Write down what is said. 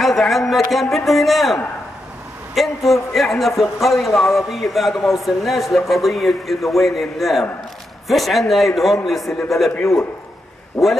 عن مكان بده ينام. انتوا إحنا في القرية العربية بعد ما وصلناش لقضية انه وين ننام، فيش عندنا هاي ال homeless اللي بلا بيوت. ولا.